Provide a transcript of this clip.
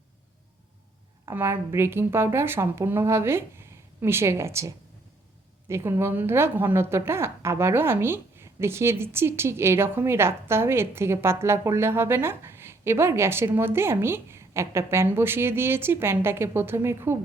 আমার baking powder সম্পূর্ণভাবে মিশে গেছে। দেখুন বন্ধুরা, ঘনত্বটা আবারও আমি দেখিয়ে দিচ্ছি, ঠিক এইরকমই রাখতে হবে, এর থেকে পাতলা করলে হবে না। এবার গ্যাসের মধ্যে আমি একটা প্যান বসিয়ে দিয়েছি। প্যানটাকে প্রথমে খুব